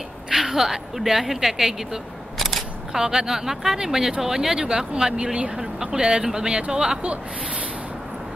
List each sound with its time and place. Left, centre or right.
0.3 s speech: centre
2.3 s single-lens reflex camera: centre
2.9 s a woman's voice: centre; by 5.5 s right
5.6 s speech: right